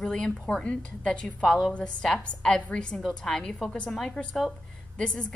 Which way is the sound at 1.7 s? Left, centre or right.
Left.